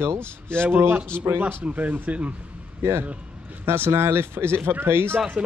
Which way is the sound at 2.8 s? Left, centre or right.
Right.